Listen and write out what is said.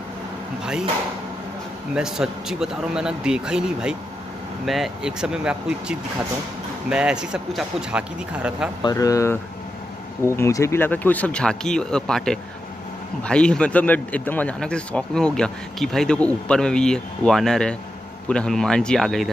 भाई मैं सच्ची बता रहा हूँ, मैं ना देखा ही नहीं भाई। मैं एक समय में आपको एक चीज़ दिखाता हूँ, मैं ऐसी सब कुछ आपको झांकी दिखा रहा था और वो मुझे भी लगा कि वो सब झांकी पार्ट है भाई। मतलब मैं एकदम अचानक से शौक में हो गया कि भाई देखो ऊपर में भी ये वानर है, पूरे हनुमान जी आ गए इधर।